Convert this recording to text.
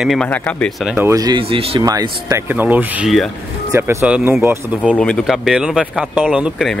Mais na cabeça, né? Então, hoje existe mais tecnologia. Se a pessoa não gosta do volume do cabelo, não vai ficar atolando creme.